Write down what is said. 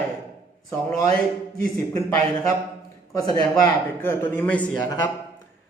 220 ขึ้นไปนะครับ ก็แสดงว่าเบรกเกอร์ตัวนี้ไม่เสียนะครับ